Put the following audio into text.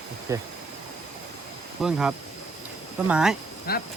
โอเค ต้นครับ ต้นไม้ ครับ